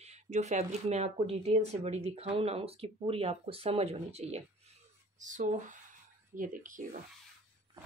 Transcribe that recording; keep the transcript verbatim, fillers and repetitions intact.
जो फैब्रिक मैं आपको डिटेल से बड़ी दिखाऊँ ना, उसकी पूरी आपको समझ होनी चाहिए। सो ये देखिएगा।